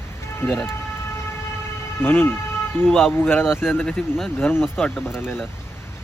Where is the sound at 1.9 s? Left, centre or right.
Left.